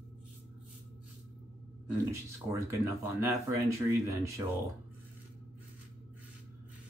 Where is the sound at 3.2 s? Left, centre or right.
Centre.